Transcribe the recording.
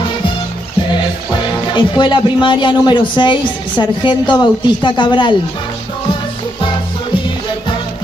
Escuela Primaria número 6, Sargento Bautista Cabral.